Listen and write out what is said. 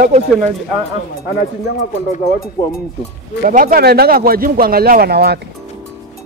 Yako si anachinjanga kondoo za watu kwa mto. Babako anaendanga kwa gym kuangalia wanawake.